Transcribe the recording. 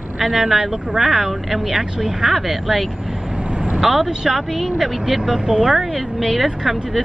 And then I look around and we actually have it. Like, all the shopping that we did before has made us come to this